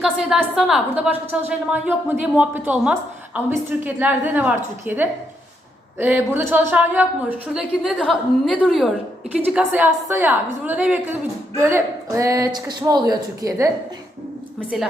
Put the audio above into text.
Kasayı da açsana. Burada başka çalışan eleman yok mu diye muhabbet olmaz. Ama biz Türkiye'lerde ne var Türkiye'de? Burada çalışan yok mu? Şuradaki ne duruyor? İkinci kasayı açsa ya. Biz burada ne bekliyoruz? Böyle çıkışma oluyor Türkiye'de. Mesela.